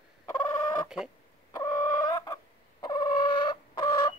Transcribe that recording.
Okay.